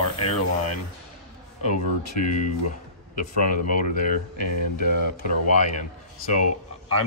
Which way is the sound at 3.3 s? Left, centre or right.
Left.